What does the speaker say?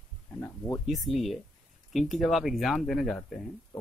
है ना। वो इसलिए क्योंकि जब आप एग्ज़ाम देने जाते हैं तो